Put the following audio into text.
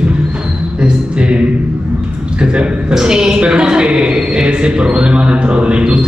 Qué feo, pero esperemos que ese problema dentro de la industria.